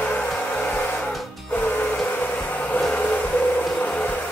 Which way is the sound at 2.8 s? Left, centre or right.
Left.